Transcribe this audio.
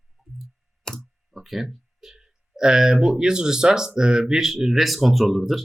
Okay. Bu user resource bir REST controller'dır.